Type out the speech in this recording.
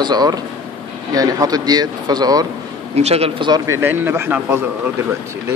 فازة R، يعني حاطط ديت فازة R ومشغل فازة R، لأن أنا بحني على الفازة R دلوقتي اللي.